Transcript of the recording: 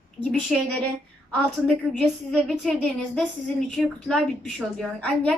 Gibi şeyleri altındaki ücretsizle bitirdiğinizde sizin için kutular bitmiş oluyor. Ancak